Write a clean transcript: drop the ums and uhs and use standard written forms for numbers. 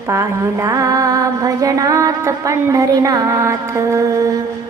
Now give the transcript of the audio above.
पाहिला भजनात पंढरीनाथ.